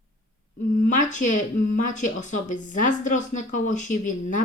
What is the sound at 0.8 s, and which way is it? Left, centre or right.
Speech, left.